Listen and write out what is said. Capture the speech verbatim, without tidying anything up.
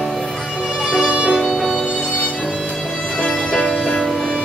(no speech)